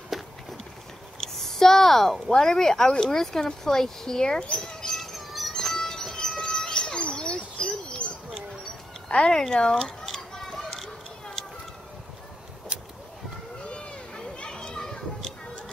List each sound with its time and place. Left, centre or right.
0.1 s a sound: centre
1.2 s a sound: centre
2.2 s speech: centre
4.2 s speech: left
4.9 s bird: centre
5.5 s bird: centre; by 8.1 s left
9.1 s speech: left
13.7 s children playing: left